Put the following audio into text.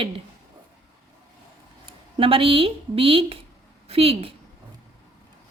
Number E, big, fig.